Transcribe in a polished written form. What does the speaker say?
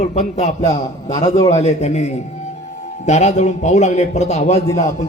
पंत आपल्या दाराजवळ आले, त्यांनी दाराजवळून पाहू लागले, परत आवाज दिला. आपण.